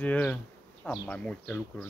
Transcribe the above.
Am mai multe lucruri.